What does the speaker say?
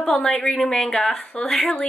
Up all night reading manga. Literally.